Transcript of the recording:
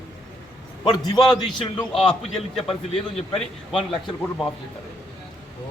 వాడు దివాలా తీసిండు, ఆ అప్పు చెల్లించే పరిస్థితి లేదు అని చెప్పని వాడిని లక్షల కోట్లు మాఫీ చేశారు.